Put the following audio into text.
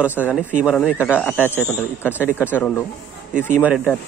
వస్తుంది కానీ ఫీమర్ అనేది ఇక్కడ అటాచ్ అవుతుంటుంది. ఇక్కడ సైడ్, ఇక్కడ సైడ్ రెండు. ఇది ఫీమర్ హెడ్.